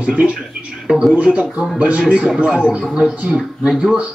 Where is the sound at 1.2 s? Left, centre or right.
Right.